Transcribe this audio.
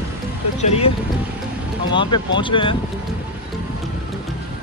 तो चलिए हम वहाँ पे पहुँच गए हैं।